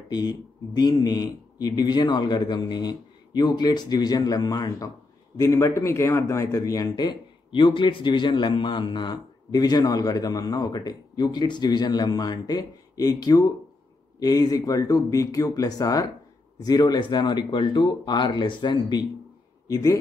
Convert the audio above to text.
దీన్ని, ఈ division ఆల్గారిథంని Euclid's division lemma అంటాం. దీన్ని బట్టి మీకు ఏం అర్థమవుతుంది అంటే Euclid's division lemma అన్న డివిజన్ ఆల్గారిథం అన్న ఒకటే. Euclid's division lemma అంటే A is equal to BQ plus R 0 less than or equal to R less than B. ఇదే.